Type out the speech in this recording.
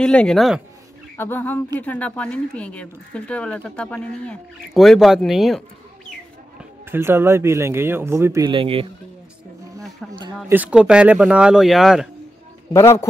P लेंगे ना। अब हम फिर ठंडा पानी नहीं पियेंगे, फिल्टर वाला तत्ता पानी नहीं है। कोई बात नहीं, फिल्टर वाला ही पी लेंगे, ये वो भी पी लेंगे। इसको पहले बना लो यार, बर्फ।